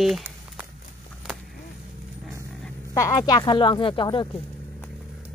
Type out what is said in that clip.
แต่อาจารย์คันลวงเธอจอเด้อกี่